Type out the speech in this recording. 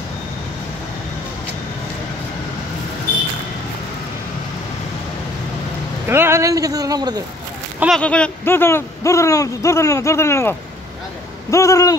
எல்லாம் நிற்கிறது என்ன பண்ணுறது? ஆமாம், கொஞ்சம் தூர தூரம் தூர தூரம் தூர தூரம் தூர தூரம்.